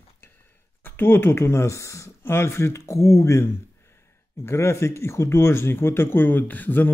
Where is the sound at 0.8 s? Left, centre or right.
Left.